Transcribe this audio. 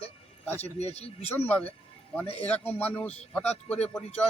কাছে পেয়েছি ভীষণভাবে, মানে এরকম মানুষ হঠাৎ করে পরিচয়।